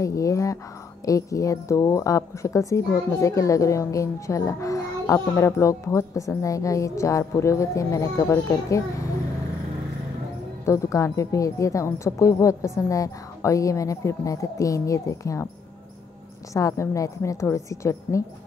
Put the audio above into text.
ये है एक, ये है दो। आपको शक्ल से ही बहुत मज़े के लग रहे होंगे। इंशाल्लाह आपको मेरा ब्लॉग बहुत पसंद आएगा। ये 4 पूरे हो गए थे, मैंने कवर करके तो दुकान पे भेज दिया था, उन सबको भी बहुत पसंद आया। और ये मैंने फिर बनाए थे 3, ये देखें आप, साथ में बनाई थी मैंने थोड़ी सी चटनी।